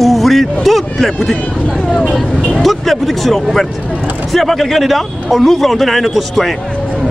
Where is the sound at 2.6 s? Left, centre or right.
Centre.